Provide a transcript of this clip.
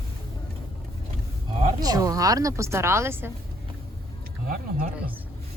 Гарно. Що, гарно постаралися? Гарно, гарно.